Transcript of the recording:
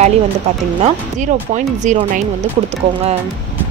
Value வந்து பார்த்திங்கன்னா 0.09 வந்து கொடுத்துக்கோங்க.